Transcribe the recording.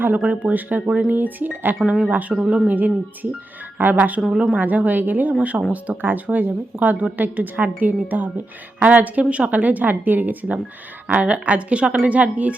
ভালো করে পরিষ্কার করে নিয়েছি। এখন আমি বাসনগুলো মেজে নিচ্ছি। আর বাসনগুলো মাজা হয়ে গেলে আমার সমস্ত কাজ হয়ে যাবে। ঘরদোরটা একটু ঝাড় দিয়ে নিতে হবে। আর আজকে আমি সকালে ঝাড় দিয়ে রেখেছিলাম। আর আজকে সকালে ঝাড় দিয়েছি।